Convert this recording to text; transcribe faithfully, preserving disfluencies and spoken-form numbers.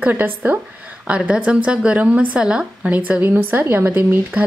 तिखट असतं. अर्धा चमचा गरम मसाला आणि चवीनुसार यामध्ये मीठ घाल.